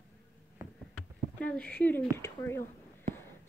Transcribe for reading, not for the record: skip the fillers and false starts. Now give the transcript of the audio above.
Now the shooting tutorial.